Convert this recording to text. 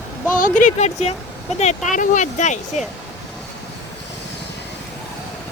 બહુ અઘરી કટ છે, બધા તારવા જ જાય છે.